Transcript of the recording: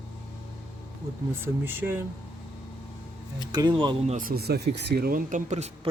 Вот мы совмещаем. Коленвал у нас зафиксирован там.